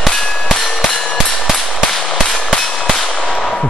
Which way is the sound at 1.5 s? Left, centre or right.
Centre.